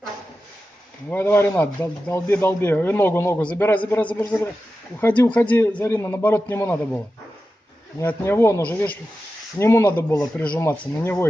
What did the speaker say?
Давай, давай, Ренат, долби, долби. И ногу, ногу, забирай, забирай, забирай, забирай. Уходи, уходи, Зарина, наоборот, к нему надо было. Не от него, он уже, видишь, к нему надо было прижиматься, на него.